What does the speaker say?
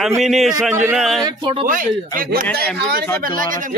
Yamini, Sanjana.